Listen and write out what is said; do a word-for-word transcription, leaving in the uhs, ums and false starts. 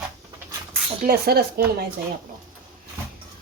એટલે સરસ કૂણમાઈ જાય આપણો.